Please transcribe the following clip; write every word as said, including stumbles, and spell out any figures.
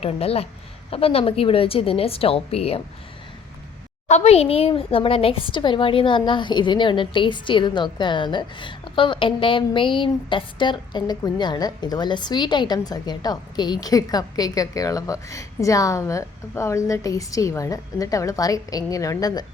ഉണ്ടല്ലേ? അപ്പം നമുക്കിവിടെ വെച്ച് ഇതിനെ സ്റ്റോപ്പ് ചെയ്യാം. അപ്പോൾ ഇനിയും നമ്മുടെ നെക്സ്റ്റ് പരിപാടി എന്ന് പറഞ്ഞാൽ ഇതിനെ ഒന്ന് ടേസ്റ്റ് ചെയ്ത് നോക്കുകയാണ്. അപ്പം എന്റെ മെയിൻ ടെസ്റ്റർ എന്റെ കുഞ്ഞാണ്. ഇതുപോലെ സ്വീറ്റ് ഐറ്റംസ് ഒക്കെ കേട്ടോ, കേക്ക്, കപ്പ് കേക്കൊക്കെ ഉള്ളപ്പോൾ ജാമ്. അപ്പോൾ അവളൊന്ന് ടേസ്റ്റ് ചെയ്യുവാണ്. എന്നിട്ട് അവൾ പറയും എങ്ങനെയുണ്ടെന്ന്.